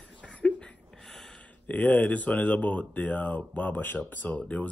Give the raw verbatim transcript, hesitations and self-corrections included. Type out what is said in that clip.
Yeah, this one is about the uh, barber shop. So there was.